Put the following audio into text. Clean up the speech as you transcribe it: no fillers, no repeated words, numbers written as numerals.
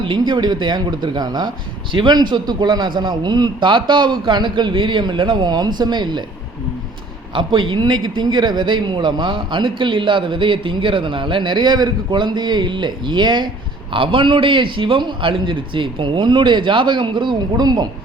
லிங்க வடிவத்தை ஏன் கொடுத்துருக்காங்கன்னா, சிவன் சொத்து குலநாசனா, உன் தாத்தாவுக்கு அணுக்கள் வீரியம் இல்லைன்னா உன் வம்சமே இல்லை. அப்போ இன்னைக்கு திங்கிற விதை மூலமாக அணுக்கள் இல்லாத விதையை திங்கிறதுனால நிறைய பேருக்கு குழந்தையே இல்லை. ஏன்? அவனுடைய சிவம் அழிஞ்சிருச்சு. இப்போ உன்னுடைய ஜாதகம்ங்கிறது உன் குடும்பம்.